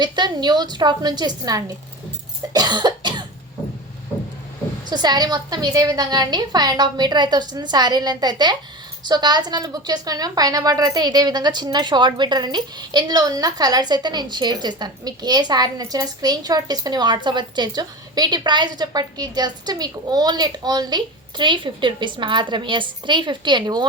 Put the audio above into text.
With new stock నుంచి ఇస్తున్నా అండి. సో శారీ మొత్తం ఇదే విధంగా అండి. 5.5 మీటర్ అయితే వస్తుంది శారీ లెంత్ అయితే. సో కావాల్సిన వాళ్ళు బుక్ చేసుకోండి మ్యామ్. పైన బార్డర్ అయితే ఇదే విధంగా చిన్న షార్ట్ బీటర్ అండి. ఇందులో ఉన్న కలర్స్ అయితే నేను షేర్ చేస్తాను. మీకు ఏ శారీ నచ్చిన స్క్రీన్ షాట్ తీసుకుని వాట్సాప్ అయితే చేయొచ్చు. వీటి ప్రైస్ వచ్చేప్పటికి జస్ట్ మీకు ఓన్లీ 350 రూపీస్ మాత్రమే. ఎస్, 350 అండి.